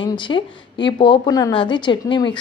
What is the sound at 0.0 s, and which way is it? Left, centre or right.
A woman's voice, left.